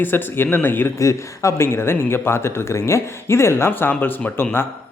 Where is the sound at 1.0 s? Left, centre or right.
Left.